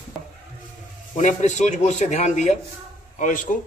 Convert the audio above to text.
उन्हें अपनी सूझबूझ से ध्यान दिया और इसको।